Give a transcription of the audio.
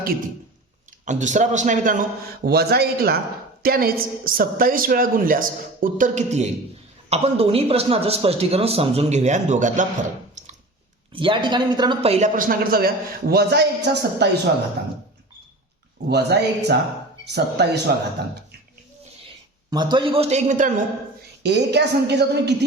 किती? आणि दुसरा प्रश्न आहे मित्रांनो, वजा एकला त्यानेच 27 वेळा गुणल्यास उत्तर किती येईल? आपण दोन्ही प्रश्नाचं स्पष्टीकरण समजून घेऊया आणि दोघातला फरक. या ठिकाणी मित्रांनो, पहिल्या प्रश्नाकडे जाऊया. वजा एकचा 27वा घातांक, वजा एकचा 27वा घातांक. महत्वाची गोष्ट एक मित्रांनो, एक या संख्येचा तुम्ही किती